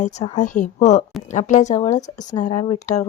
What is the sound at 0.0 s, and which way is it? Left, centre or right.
A woman's voice, left.